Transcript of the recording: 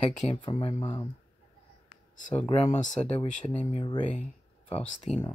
That came from my mom. So Grandma said that we should name you Ray Faustino.